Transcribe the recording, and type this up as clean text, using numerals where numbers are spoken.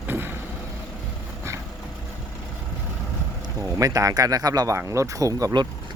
โอ้ไม่ต่างกันนะครับ ระหว่างรถผมกับรถ